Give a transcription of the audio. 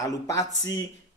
Alupati.